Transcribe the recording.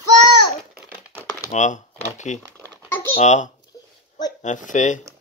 F. A, aqui. Aqui. A. Oi. F.